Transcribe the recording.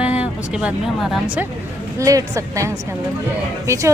हैं, उसके बाद में हम आराम से लेट सकते हैं इसके अंदर। पीछे।